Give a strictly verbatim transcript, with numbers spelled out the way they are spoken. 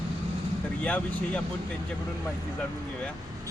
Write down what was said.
तर याविषयी आपण त्यांच्याकडून माहिती जाणून घेऊया.